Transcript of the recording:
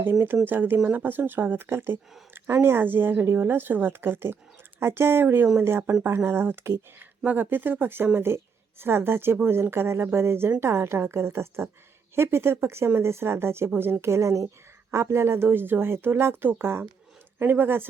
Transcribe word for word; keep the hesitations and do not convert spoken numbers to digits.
मी तुमचं अगदी मनापासून स्वागत करते आणि आज या व्हिडिओला सुरुवात करते. आजच्या या व्हिडिओमध्ये आपण पाहणार आहोत की बघा, पितृपक्षामध्ये श्राद्धाचे भोजन करायला बरेच जण टाळाटाळ करत असतात. हे पितृपक्षामध्ये श्राद्धाचे भोजन केल्याने आपल्याला दोष जो आहे तो लागतो का? आणि बघा.